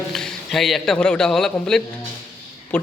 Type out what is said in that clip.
হ্যাঁ, এই একটা ঘোড়া ওটা হলো কমপ্লিট।